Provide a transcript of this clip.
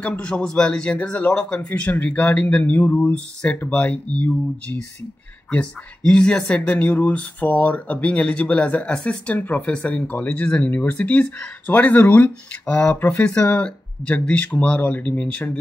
Welcome to Shomu's Biology, and there is a lot of confusion regarding the new rules set by UGC. Yes, UGC has set the new rules for being eligible as an assistant professor in colleges and universities. So what is the rule? Professor Jagdish Kumar already mentioned.